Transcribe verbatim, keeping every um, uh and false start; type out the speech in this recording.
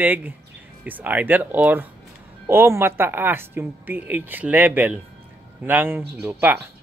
Is either or o mataas yung P H level ng lupa.